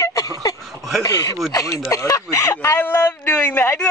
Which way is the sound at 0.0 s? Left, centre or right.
Left.